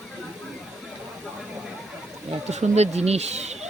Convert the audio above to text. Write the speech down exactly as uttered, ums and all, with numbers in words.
এত সুন্দর জিনিস।